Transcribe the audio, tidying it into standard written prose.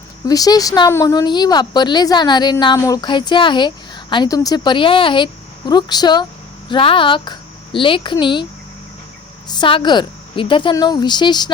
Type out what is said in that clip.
विशेष नाम म्हणूनही वापरले जाणारे नाम ओळखायचे आहे आणि तुमचे पर्याय आहेत वृक्ष, राख, लेखणी, सागर. विद्यार्थ्यांनो, विशेष.